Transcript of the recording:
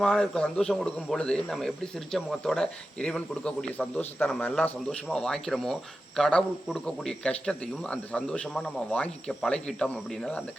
சந்தோஷம் கொடுக்கும் பொழுது நம்ம எப்படி சிரித்த முகத்தோட இறைவன் கொடுக்கக்கூடிய சந்தோஷத்தை நம்ம எல்லாம் சந்தோஷமாக வாங்கிக்கிறோமோ, கடவுள் கொடுக்கக்கூடிய கஷ்டத்தையும் அந்த சந்தோஷமாக நம்ம வாங்கிக்க பழகிட்டோம் அப்படின்னா அந்த